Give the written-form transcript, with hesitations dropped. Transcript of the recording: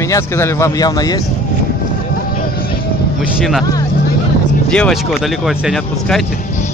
Меня сказали, вам явно есть. Мужчина, девочку далеко от себя не отпускайте.